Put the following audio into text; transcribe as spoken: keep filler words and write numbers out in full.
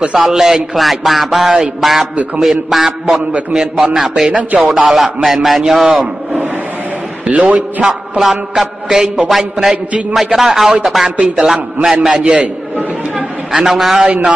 កុសលលែងខ្លាចបាបហើយ បាបវាគ្មានបាប បុណ្យវាគ្មានបុណ្យណា ពេលហ្នឹងចូលដល់មែនមែនញោម លួចឆក់ប្លន់កឹបកេងប្រវាញ់ភ្នែកជីងមិនក៏ដោយ ឲ្យតែបានពីរតឡឹង មែនមែនយេ អានោះហើយ។